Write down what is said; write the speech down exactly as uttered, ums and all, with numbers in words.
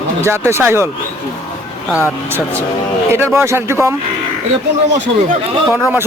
যাতে সাইহল। আচ্ছা আচ্ছা, এটার বয়স আর একটু কম। এটা পনেরো মাস হবে ভাই। পনেরো মাস।